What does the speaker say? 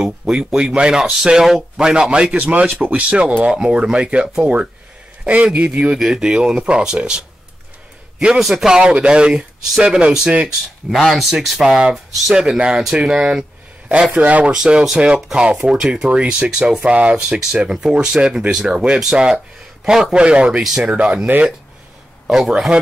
We may not sell, may not make as much, but we sell a lot more to make up for it and give you a good deal in the process. Give us a call today, 706-965-7929. After hour sales help, call 423-605-6747. Visit our website, parkwayrvcenter.net. Over 100